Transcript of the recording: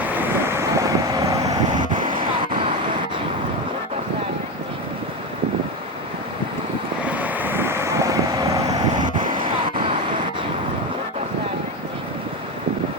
(no speech)